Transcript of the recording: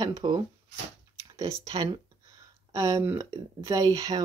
Temple, this tent, they held.